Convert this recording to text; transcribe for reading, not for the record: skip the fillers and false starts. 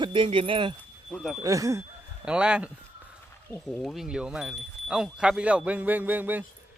ดึงกันแน่นะ พูดนะ เออข้างล่าง โอ้โห วิ่งเร็วมากเลย เอ้าขับอีกแล้วเบิ้งเบิ้งเบิ้งเบิ้ง